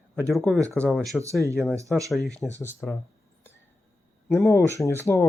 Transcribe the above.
А Дюркові сказали, що це і є найстарша їхня сестра. Не мовивши ні слова,